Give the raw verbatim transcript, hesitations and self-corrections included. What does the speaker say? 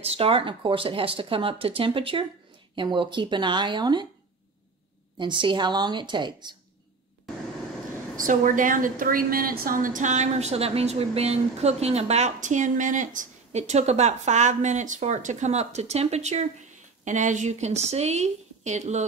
Start, and of course it has to come up to temperature, and we'll keep an eye on it and see how long it takes. So we're down to three minutes on the timer, so that means we've been cooking about ten minutes. It took about five minutes for it to come up to temperature, and as you can see, it looks